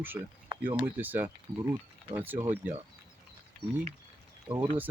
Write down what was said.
І омитися бруд цього дня. Ні. Говорилося.